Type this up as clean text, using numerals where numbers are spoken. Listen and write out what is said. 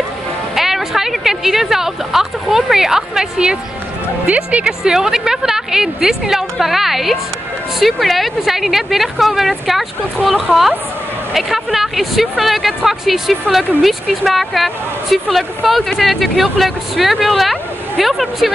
En waarschijnlijk herkent iedereen het al op de achtergrond, maar hier achter mij zie je het Disney kasteel. Want ik ben vandaag in Disneyland Parijs. Super leuk, we zijn hier net binnengekomen, we hebben het kaartjescontrole gehad. Ik ga vandaag in super leuke attracties, super leuke muziekjes maken, super leuke foto's en natuurlijk heel veel leuke sfeerbeelden. Heel veel plezier.